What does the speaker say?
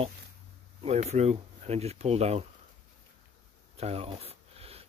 Going through and then just pull down, tie that off.